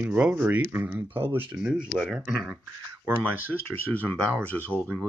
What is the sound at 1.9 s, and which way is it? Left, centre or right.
Speech, centre.